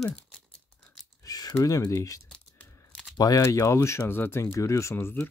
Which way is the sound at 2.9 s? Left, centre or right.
Centre.